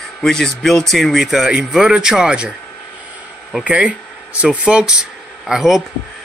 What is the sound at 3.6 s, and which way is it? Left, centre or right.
Speech, centre.